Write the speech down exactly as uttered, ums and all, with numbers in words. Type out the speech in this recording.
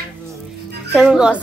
Você não gosta?